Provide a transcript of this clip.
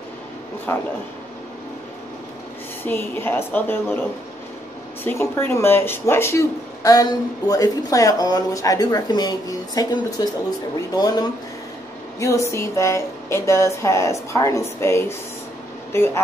And kind of see it has other little, so you can pretty much, once you well, if you plan on, which I do recommend you taking the Twists-A-Loose and redoing them, you'll see that it does has parting space throughout.